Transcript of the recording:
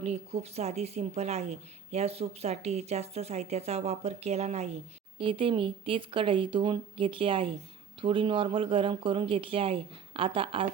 खूप साधी सिंपल आहे. या सूपसाठी जास्त साहित्याचा वापर केला नाही. इथे मी तीच कढई धुवून घेतली आहे. थोडी नॉर्मल गरम करून घेतली आहे. आता.